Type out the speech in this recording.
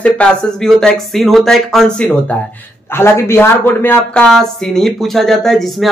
से पैसेज भी होता है, एक सीन होता है, एक अनसीन होता है। हालांकि बिहार बोर्ड में आपका सीन ही पूछा जाता है, जिसमें।